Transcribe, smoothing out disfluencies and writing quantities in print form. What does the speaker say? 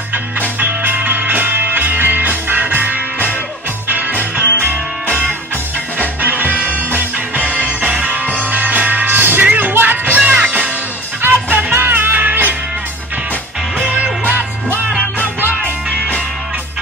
She was black as the night. Louis was far and away.